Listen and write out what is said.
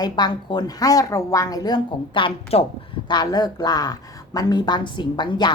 บางคนให้ระวังในเรื่องของการจบการเลิกลา มันมีบางสิ่งบางอย่าง